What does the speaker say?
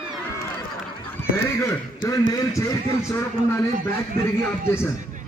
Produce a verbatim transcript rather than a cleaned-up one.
Very good. చూడండి, నేను చైర్కి వెళ్ళి చూడకుండానే బ్యాక్ తిరిగి ఆఫ్ చేశాను.